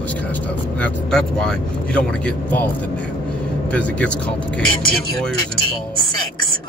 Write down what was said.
This kind of stuff. And that's why you don't want to get involved in that, because it gets complicated to get lawyers involved. 6.